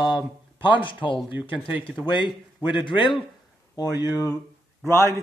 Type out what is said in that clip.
punched hole. You can take it away with a drill, or you grind it.